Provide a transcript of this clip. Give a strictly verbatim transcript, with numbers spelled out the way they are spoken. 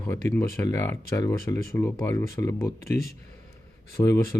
হয়। তিন বসালে আট, চার বসালে ষোলো, পাঁচ বসালে বত্রিশ, ছয় বসালে।